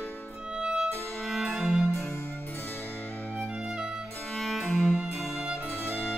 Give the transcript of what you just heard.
(no speech)